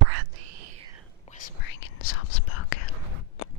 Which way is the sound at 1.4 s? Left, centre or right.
Left.